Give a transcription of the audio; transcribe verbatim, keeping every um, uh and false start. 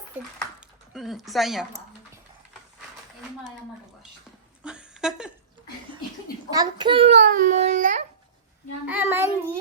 Sen ye. Elime ayağıma bulaştı. Bakın olmuna. Hemen.